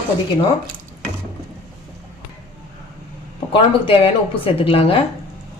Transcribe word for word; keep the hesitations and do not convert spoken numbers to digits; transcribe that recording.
கொதிக்கணும். இப்போ குழம்புக்கு தேவையான உப்பு சேர்த்துக்கலாங்க.